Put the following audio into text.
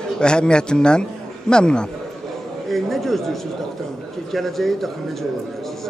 Və əhəmiyyətindən məmnunam. Nə gözləyirsiniz DAK-dan? Gələcəyi DAK-ın necə ola bilər sizcə?